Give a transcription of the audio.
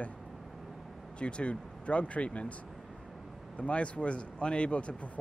Due to drug treatment, the mice was unable to perform.